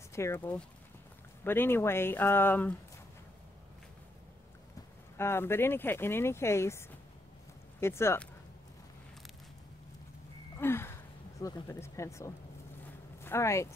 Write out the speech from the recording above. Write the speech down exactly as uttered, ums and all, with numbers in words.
It's terrible. But anyway, um, um, but any case, in any case, it's up. I was looking for this pencil. All right.